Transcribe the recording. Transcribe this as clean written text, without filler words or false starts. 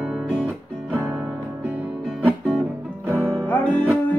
I really